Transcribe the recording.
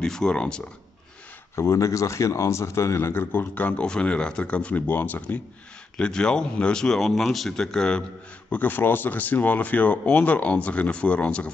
Die vooraansig. Gewoonlik is daar geen aansigte aan die linkerkant of aan die regterkant van die bo-aansig nie. Let wel, nou so onlangs het ek ook 'n vraestel gesien waar hulle vir jou 'n onderaansig en 'n vooraansig.